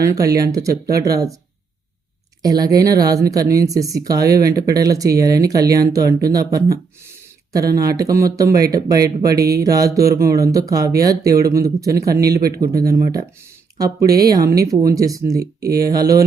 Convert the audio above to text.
కళ్యాణ్తో చెప్తాడు రాజ్. ఎలాగైనా రాజుని కన్విన్స్ చేసి కావ్య వెంట పడేలా చేయాలని కళ్యాణ్తో అంటుంది అపర్ణ. తన నాటకం మొత్తం బయటపడి రాజు దూరం అవడంతో కావ్య దేవుడి ముందు కూర్చొని కన్నీళ్లు పెట్టుకుంటుంది అనమాట. అప్పుడే యామిని ఫోన్ చేసింది. హలో.